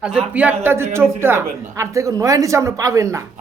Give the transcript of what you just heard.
আর যে পিয়ারটা যে 8-9 হাজার টাকা নিচে পাবেন না। চোখটা 8 থেকে 9 নিচে আপনি পাবেন না।